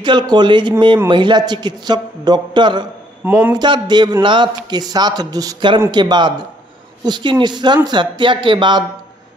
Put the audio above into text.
Medical college में महिला चिकित्सक डॉक्टर मौमिता देवनाथ के साथ दुष्कर्म के बाद उसकी नृशंस हत्या के बाद।